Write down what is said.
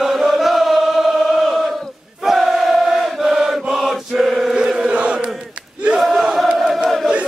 Fenerbahçe.